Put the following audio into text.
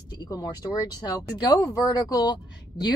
To equal more storage. So GoVertical.